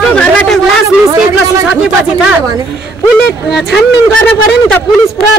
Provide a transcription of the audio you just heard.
घरबाट लास निस्केपछि सकेपछि त उसले छानबिन गर्न पर्यो नि त, पुलिस।